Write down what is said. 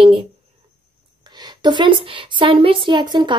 तो friends, सैंडमेयर्स reaction का